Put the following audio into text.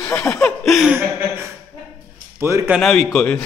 Poder canábico.